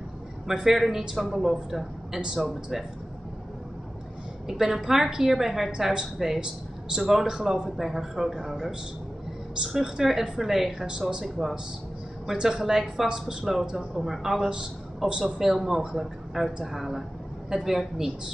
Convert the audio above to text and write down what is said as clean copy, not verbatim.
Maar verder niets van belofte en zo betreft. Ik ben een paar keer bij haar thuis geweest. Ze woonde geloof ik bij haar grootouders. Schuchter en verlegen zoals ik was, maar tegelijk vastbesloten om er alles of zoveel mogelijk uit te halen. Het werd niets.